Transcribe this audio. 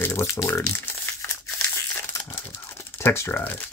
What's the word? I don't know. Texturized.